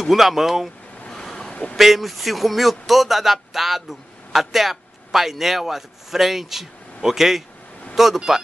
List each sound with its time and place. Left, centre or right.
0.0 s speech: centre
1.0 s waves: centre
1.5 s a sound: left
1.8 s speech: centre